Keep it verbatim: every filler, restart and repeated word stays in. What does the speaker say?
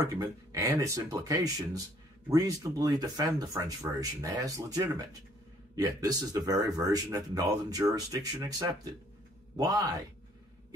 Argument and its implications reasonably defend the French version as legitimate. Yet this is the very version that the Northern jurisdiction accepted. Why?